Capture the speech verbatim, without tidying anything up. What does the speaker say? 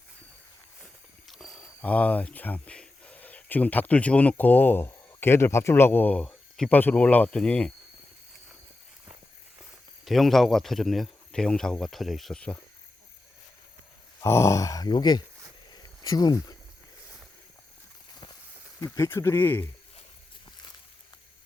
아, 참. 지금 닭들 집어넣고 개들 밥 주려고 뒷밭으로 올라왔더니 대형 사고가 터졌네요. 대형 사고가 터져 있었어. 아, 요게 지금 이 배추들이.